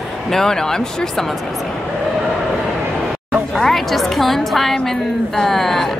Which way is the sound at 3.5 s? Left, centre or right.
Centre.